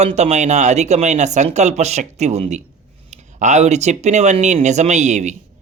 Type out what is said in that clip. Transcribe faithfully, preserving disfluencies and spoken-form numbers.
శక్తివంతమైన అధికమైన సంకల్ప శక్తి ఉంది. ఆవిడ చెప్పినవన్నీ నిజమయ్యేవి.